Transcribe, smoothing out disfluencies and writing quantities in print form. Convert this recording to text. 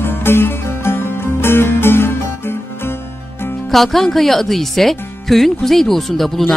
Kalkankaya adı ise köyün kuzeydoğusunda bulunan